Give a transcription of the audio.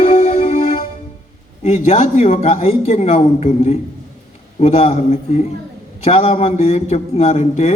ఈ జాతి ఒక ఐక్యంగా ఉంటుంది. ఉదాహరణకి చాలామంది ఏం చెప్తున్నారంటే,